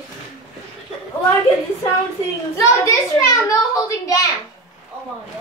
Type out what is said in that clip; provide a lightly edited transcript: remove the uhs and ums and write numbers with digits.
Look at the sound thing. No, this round, no holding down. Oh my God.